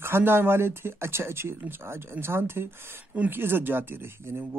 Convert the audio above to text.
ख़ानदान वाले थे, अच्छे अच्छे इंसान थे, उनकी इज़्ज़त जाती रही, यानी वो।